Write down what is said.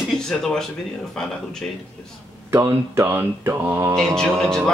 You just have to watch the video to find out who Jade is. Dun dun dun. In June and July,